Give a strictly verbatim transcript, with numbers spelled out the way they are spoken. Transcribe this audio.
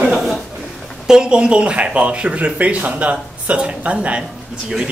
嘣嘣嘣的海报是不是非常的色彩斑斓，以及有一点？